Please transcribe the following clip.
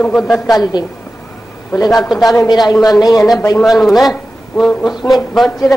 तुमको 10 गाली देंगे। बोलेगा खुदा में मेरा ईमान नहीं है ना, बेईमान हूँ ना, वो उसमें बच्चे।